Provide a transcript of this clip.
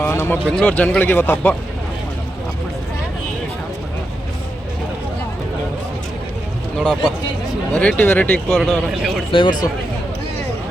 ನಮ್ಮ ಬೆಂಗಳೂರು ಜನಗಳಿಗೆ ಇವತ್ತು ಹಬ್ಬ ನೋಡಪ್ಪ. Variety variety flavours.